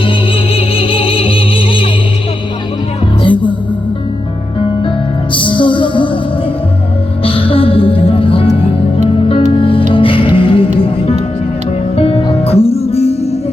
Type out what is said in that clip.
대광 서로 볼 때 하늘이 흐르는 구름이.